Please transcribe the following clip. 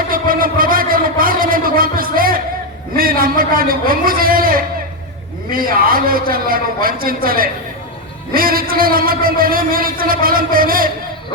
పొన్నం ప్రభాకర్ ను పార్లమెంటుకు పంపిస్తే మీ నమ్మకాన్ని వమ్ము చేయలే, మీ ఆలోచనలను వంచలే. మీరిచ్చిన నమ్మకంతోనే, మీరిచ్చిన బలంతోనే.